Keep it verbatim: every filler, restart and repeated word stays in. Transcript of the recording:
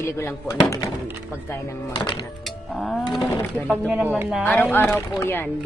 Bili ko lang po ng pagkain ng mga anak ko. Ah, sipag niyo Ganito po. naman, Nay. Araw-araw po yan.